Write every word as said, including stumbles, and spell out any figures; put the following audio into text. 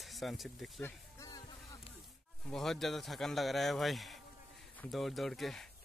Sunset देखिए, बहुत ज़्यादा थकन लग रहा है भाई दौड़ दौड़ के।